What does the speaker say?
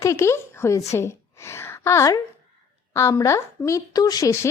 থেকেই হয়েছে। আর আমরা মৃত্যুর শেষে।